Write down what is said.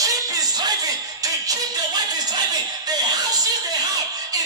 Jeep is driving, the Jeep the wife is driving, the houses they have.